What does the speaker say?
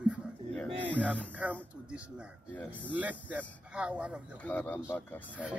Yes. We have come to this land. Yes. Let the power of the Holy Ghost.